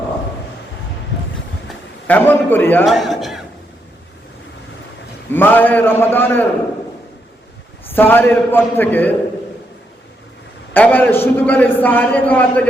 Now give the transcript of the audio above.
এমন করিয়া মাহে রমাদানের সাহারির পর থেকে এবারে শুধু খালি সাহারি খাওয়া থেকে।